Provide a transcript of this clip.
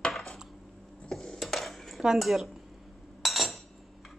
غندير.